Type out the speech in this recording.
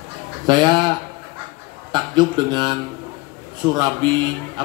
Saya takjub dengan Surabi.